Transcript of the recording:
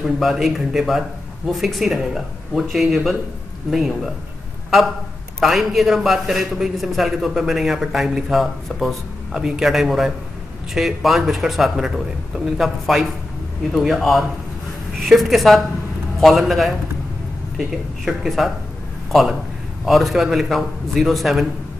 Minute बाद, एक घंटे बाद, वो फिक्स ही रहेगा, वो चेंजेबल नहीं होगा। अब टाइम की अगर हम बात करें तो भाई जैसे मिसाल के तौर पर मैंने यहाँ पे टाइम लिखा, सपोज अभी क्या टाइम हो रहा है, 6 5 बजकर 7 मिनट हो रहे हैं, तो हमने लिखा 5, ये तो हो गया are, shift के साथ कॉलन लगाया, ठीक है, शिफ्ट के साथ कॉलन, और उसके बाद मैं लिख रहा हूँ 07।